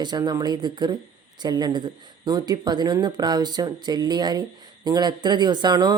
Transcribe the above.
ശേഷം നമ്മൾ ഈ ദിക്ർ ചെല്ലേണ്ടത്. 111 പ്രാവശ്യം ചൊല്ലിയാൽ നിങ്ങൾ എത്ര ദിവസമാണോ